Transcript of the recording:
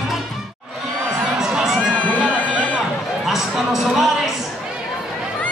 Hasta las casas, la jugada que llega hasta los hogares.